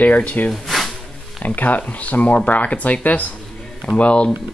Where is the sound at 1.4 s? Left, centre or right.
Left.